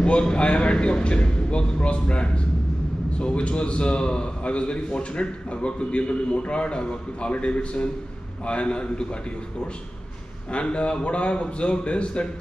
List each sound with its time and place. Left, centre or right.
0.0 s a man's voice: left
10.5 s a man's voice: left